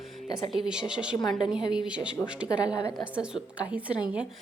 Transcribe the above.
त्यासाठी विशेष अशी मांडणी हवी, विशेष गोष्टी करायला हव्यात असं काहीच नाही आहे.